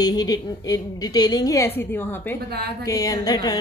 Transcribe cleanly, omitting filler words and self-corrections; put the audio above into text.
ही detailing ही ऐसी थी वहाँ पे कि अंदर।